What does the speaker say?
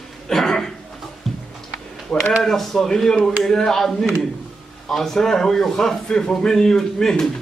وآل الصغير إلى عمه عساه يخفف من يتمه.